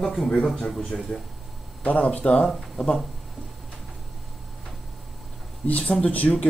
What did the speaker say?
삼각형 외곽 잘 보셔야 돼요. 따라갑시다. 봐봐. 23도 지울게.